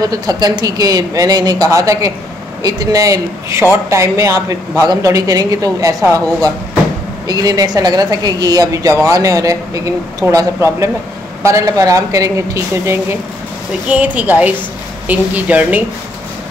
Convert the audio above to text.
वो तो थकन थी कि मैंने इन्हें कहा था कि इतने शॉर्ट टाइम में आप भागम दौड़ी करेंगे तो ऐसा होगा, लेकिन इन्हें ऐसा लग रहा था कि ये अभी जवान है और है, लेकिन थोड़ा सा प्रॉब्लम है। बहरहाल अब आराम करेंगे, ठीक हो जाएंगे। तो ये थी गाइस इनकी जर्नी।